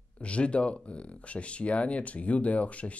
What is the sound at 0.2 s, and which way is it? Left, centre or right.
Speech, left.